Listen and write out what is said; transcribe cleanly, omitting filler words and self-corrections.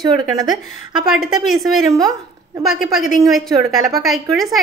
കൊടുക്കണത്. അപ്പോൾ അടുത്ത പീസ് വരുമ്പോൾ ബാക്കി പകുതി ഇങ്ങ് വെച്ച് കൊടുക്കാമല്ലോ. അപ്പോൾ കൈക്കുഴി.